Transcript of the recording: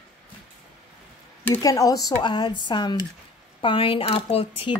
You can also add some pineapple tea.